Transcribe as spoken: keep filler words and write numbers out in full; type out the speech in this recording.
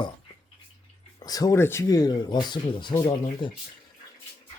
서울에 집에 왔습니다. 서울에 왔는데.